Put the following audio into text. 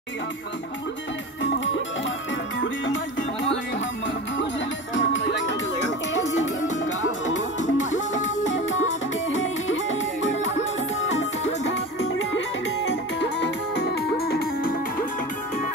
ए जी। का हो? मनवा में बात है गुलाब सा श्रद्धा पूरा देता।